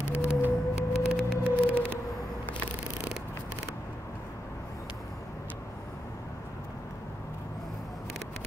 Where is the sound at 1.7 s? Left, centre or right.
Right.